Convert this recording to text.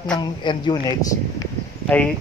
Ng end units ay.